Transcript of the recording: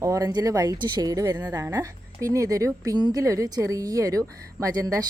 ഓറഞ്ചിൽ white shade വരുന്നതാണ്. പിന്നെ ഇതൊരു പിങ്കിലൊരു ചെറിയൊരു മജന്ത.